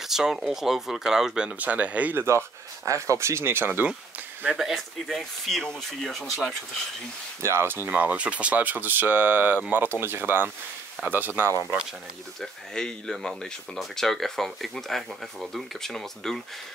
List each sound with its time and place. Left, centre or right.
0.1 s speech: centre
2.2 s speech: right
4.6 s speech: centre
7.4 s speech: right
12.4 s speech: centre